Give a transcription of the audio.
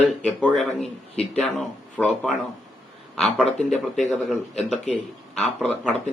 എപ്പോഴിറങ്ങി, ഹിറ്റാണോ ഫ്ലോപ്പാണോ, ആ പടത്തിന്റെ പ്രത്യേകതകൾ എന്തൊക്കെ, ആ പടത്തിന്റെ